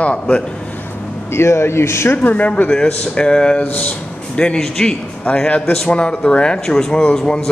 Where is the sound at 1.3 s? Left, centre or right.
Left.